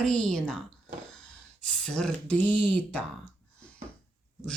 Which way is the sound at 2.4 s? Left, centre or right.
Centre.